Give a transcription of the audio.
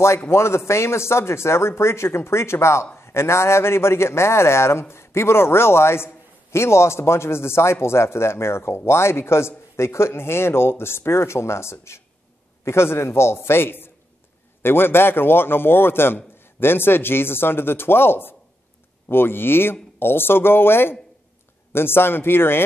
Like one of the famous subjects that every preacher can preach about and not have anybody get mad at him. People don't realize he lost a bunch of his disciples after that miracle. Why? Because they couldn't handle the spiritual message. Because it involved faith. They went back and walked no more with them. Then said Jesus unto the 12, Will ye also go away? Then Simon Peter